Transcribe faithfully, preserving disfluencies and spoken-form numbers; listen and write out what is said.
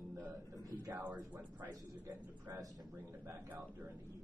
The, the peak hours when prices are getting depressed and bringing it back out during the evening.